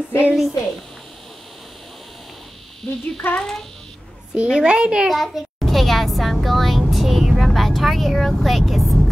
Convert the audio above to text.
Let me see. Did you color it? See you later. Okay guys, so I'm going to run by Target real quick because